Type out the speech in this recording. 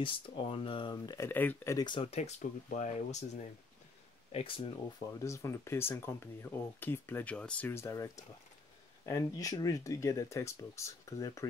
Based on the Edexcel textbook by, what's his name? Excellent author. This is from the Pearson Company, or Keith Pledger, series director. And you should really get their textbooks because they're pretty.